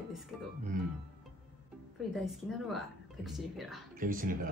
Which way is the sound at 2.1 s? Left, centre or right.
Centre.